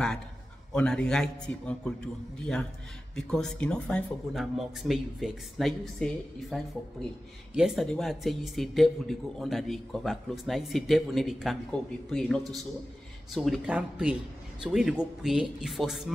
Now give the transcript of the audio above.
Bad ɔ na di rayt tin Ɔnkul du? Duya, bikɔs i nɔ fayn fɔ go na mɔsk mek yu vɛks. Na yu se i fayn fɔ pre. Yɛstade we a tɛl yu se dɛbul de go ɔnda di kɔva klos, na yu se dɛbul nɔ de kam bikɔs wi de pre, nɔto so? So wi de kam pre. So we yu de go pre, yu fɔ smayl.